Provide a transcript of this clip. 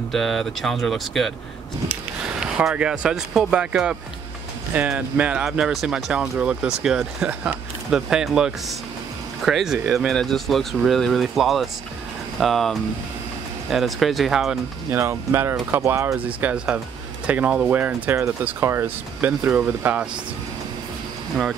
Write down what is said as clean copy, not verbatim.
The Challenger looks good. All right guys, so I just pulled back up, and man, I've never seen my Challenger look this good. The paint looks crazy. I mean, it just looks really, really flawless. And it's crazy how in, you know, a matter of a couple hours, these guys have taken all the wear and tear that this car has been through over the past, you know,